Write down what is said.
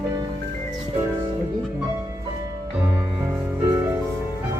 어디?